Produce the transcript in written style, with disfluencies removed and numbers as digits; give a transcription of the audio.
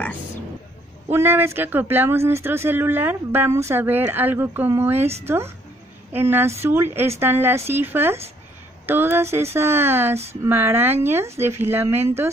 Una vez que acoplamos nuestro celular, vamos a ver algo como esto. En azul están las hifas, todas esas marañas de filamentos.